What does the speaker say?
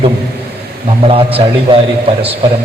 നമ്മൾ ആ ചളിവാരി പരസ്പരം.